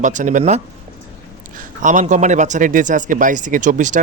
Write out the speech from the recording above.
বাচ্চা নেবেন না। আমান কোম্পানির বাচ্চা রেট দিয়েছে আজকে 22 থেকে 24 টাকা।